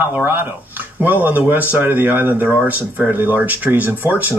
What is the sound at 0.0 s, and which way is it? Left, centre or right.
Speech, right.